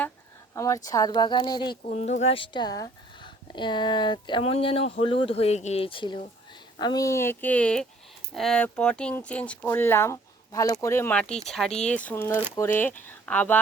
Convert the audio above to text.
আমার ছাদ বাগানের এই কুন্দ গাছটা কেমন যেন হলুদ হয়ে গিয়েছিল। আমি একে পটিং চেঞ্জ করলাম, ভালো করে মাটি ছাড়িয়ে সুন্দর করে আবার।